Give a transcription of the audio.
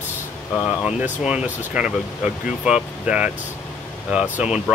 On this one, this is kind of a goof up that someone brought.